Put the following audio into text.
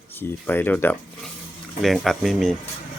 ขี่ไปแล้วดับ แรงอัดไม่มี